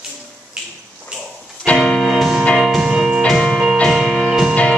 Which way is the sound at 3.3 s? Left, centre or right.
Centre.